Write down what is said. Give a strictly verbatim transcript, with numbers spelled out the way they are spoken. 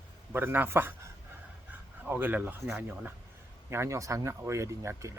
Bernafas orang lelah nyanyi lah. Nyanyi sangat orang jadi nyakit.